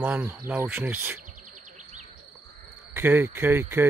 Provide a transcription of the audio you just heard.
Naučnici. KKK.